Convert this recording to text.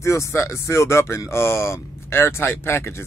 Still sealed up in airtight packages.